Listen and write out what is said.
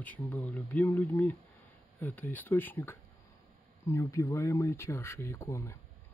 Очень был любим людьми. Это источник неупиваемой чаши иконы.